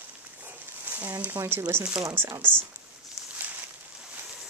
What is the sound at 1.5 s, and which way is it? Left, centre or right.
Speech, right.